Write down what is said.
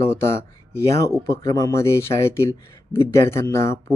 होता. या उपक्रमामध्ये शाळेतील विद्यार्थ्यांना.